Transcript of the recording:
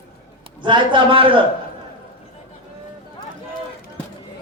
जायचा मार्ग.